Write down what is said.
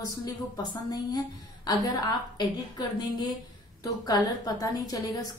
Personally वो पसंद नहीं है। अगर आप एडिट कर देंगे तो कलर पता नहीं चलेगा।